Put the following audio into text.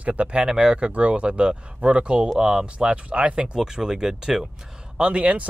It's got the Panamerica grille with like the vertical slats, which I think looks really good too. On the inside,